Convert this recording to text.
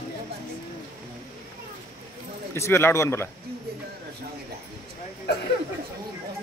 Speaker loud गर्नु पर्ला।